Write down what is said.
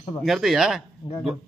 Ngerti ya? Enggak.